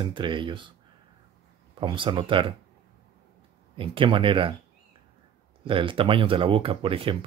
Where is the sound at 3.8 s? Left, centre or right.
Right.